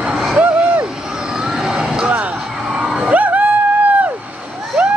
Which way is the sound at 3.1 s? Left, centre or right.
Right.